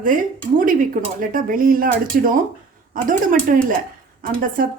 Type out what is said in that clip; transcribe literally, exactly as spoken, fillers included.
மூடி வைக்கணும், இல்லாட்டா வெளியெல்லாம் அடிச்சிடும். அதோடு மட்டும் இல்லை, அந்த சத்.